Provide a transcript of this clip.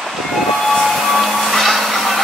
(no speech)